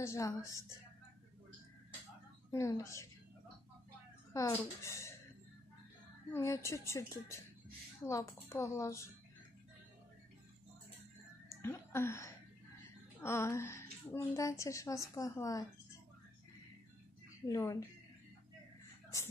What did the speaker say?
Пожалуйста. Лёлечка. Хорош. Я чуть-чуть тут лапку поглажу. Ну дайте ж вас погладить. Лёль.